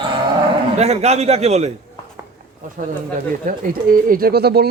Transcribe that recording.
দেখেন গাভী কাকে বলে। অসাধারণ গাভী এটা। এটার কথা বললাম।